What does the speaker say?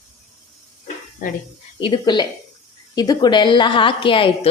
ನೋಡಿ, ಇದು ಕೂಡ ಎಲ್ಲ ಹಾಕಿ ಆಯಿತು.